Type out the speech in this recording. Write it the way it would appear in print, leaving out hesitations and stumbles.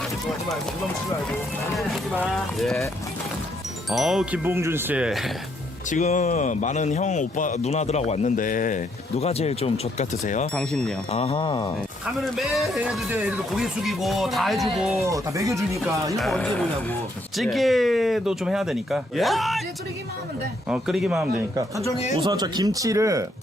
하지 말고 부담 주지 말고. 예. 아우, 김봉준 씨. 지금 많은 형, 오빠, 누나들하고 왔는데 누가 제일 좀 젖 같으세요? 당신요. 아하. 가면은 매일 애들 고개 숙이고 다 해주고 다 먹여주니까 이런 거 언제 보냐고. 찌개도 좀 해야 되니까. 예? 끓이기만 하면 돼. 어, 끓이기만 하면 되니까. 천천히. 우선 저 김치를.